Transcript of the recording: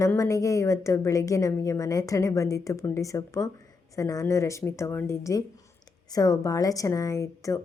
ನಮ್ಮ ಮನೆಗೆ ಇವತ್ತು ಬೆಳಗ್ಗೆ ನಮಗೆ ಮನೆ ಹತ್ರನೇ ಬಂದಿತ್ತು ಪುಂಡಿ ಸೊಪ್ಪು. ಸೊ ನಾನು ರಶ್ಮಿ ತೊಗೊಂಡಿದ್ವಿ. ಸೊ ಭಾಳ ಚೆನ್ನಾಗಿತ್ತು.